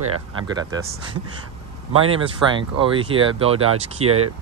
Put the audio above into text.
Yeah, I'm good at this. My name is Frank over here at Bill Dodge Kia.